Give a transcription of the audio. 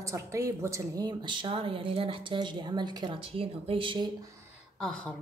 ترطيب وتنعيم الشعر، يعني لا نحتاج لعمل كيراتين أو أي شيء آخر.